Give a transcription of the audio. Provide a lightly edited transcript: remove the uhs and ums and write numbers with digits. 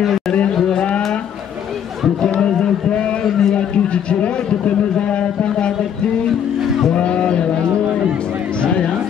Arengura, dukomeze ball ni ya Kicukiro, dukomeza aratanga hagati, ball ya Aya.